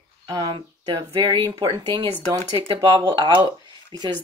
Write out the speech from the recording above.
The very important thing is don't take the bubble out, because